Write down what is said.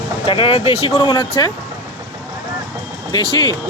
চাটাটা দেশি গরু মনে হচ্ছে, দেশি।